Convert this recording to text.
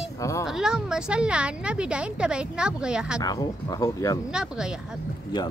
اللهم صل على النبي، ده انت بقيت نبغى يا حاج. اهو اهو، يلا. نبغى يا حاج. يلا.